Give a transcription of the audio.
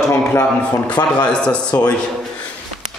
Betonplatten von Quadra ist das Zeug.